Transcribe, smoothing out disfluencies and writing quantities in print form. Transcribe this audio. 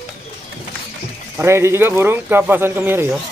Ready juga burung kapasan kemiri ya.